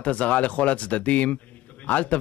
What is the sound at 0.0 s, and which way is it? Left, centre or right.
A man's voice, left.